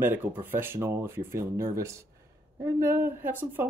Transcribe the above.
Medical professional if you're feeling nervous, and have some fun.